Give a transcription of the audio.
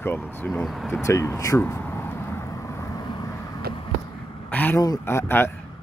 Colors, you know, to tell you the truth. I don't, I.